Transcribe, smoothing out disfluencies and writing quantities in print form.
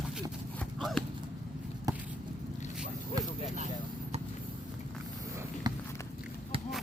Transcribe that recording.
ลูกแรกได้